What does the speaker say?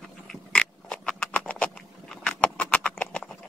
(no speech)